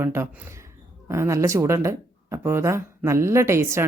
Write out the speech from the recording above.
കേട്ടോ. നല്ല ചൂടുണ്ട്. അപ്പോൾ ഇതാ നല്ല ടേസ്റ്റാണ്.